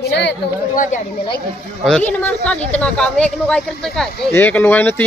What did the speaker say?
ना तो वह दिहाड़ी मिलेगी। अच्छा। तीन माणसां जितना काम एक लुगाई कर सका है? एक लुगाई ने तीन।